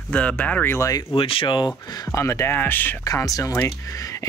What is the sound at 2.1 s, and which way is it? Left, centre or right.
Speech, left.